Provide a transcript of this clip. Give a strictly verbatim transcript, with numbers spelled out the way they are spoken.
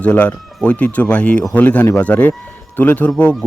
জেলার ঐতিহ্যবাহী হলিধানী বাজারে তুলে ধরব।